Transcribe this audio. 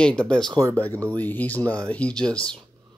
Ain't the best quarterback in the league. He's not. He just.